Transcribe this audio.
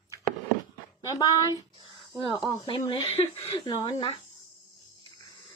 บ๊ายบาย เหงื่อออกเต็มเลย ร้อนนะ